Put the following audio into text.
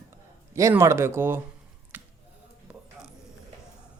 ಏನು ಮಾಡಬೇಕು?